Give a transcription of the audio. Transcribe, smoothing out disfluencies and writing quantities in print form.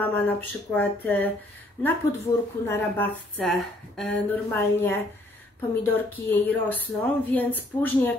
Mama na przykład na podwórku, na rabatce normalnie pomidorki jej rosną, więc później jak